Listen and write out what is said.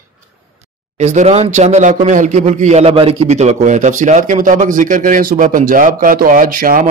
इस दौरान चंद इलाकों में हल्की फुल्की यालाबारी की भी तवक्को है। तफसीलात के मुताबिक जिक्र करें सूबा पंजाब का तो आज शाम।